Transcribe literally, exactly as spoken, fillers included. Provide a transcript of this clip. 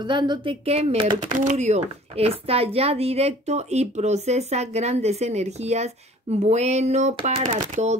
Recordándote que Mercurio está ya directo y procesa grandes energías, bueno para todo.